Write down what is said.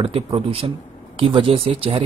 बढ़ते प्रदूषण की वजह से चेहरे।